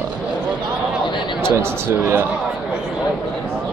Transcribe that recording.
22, yeah.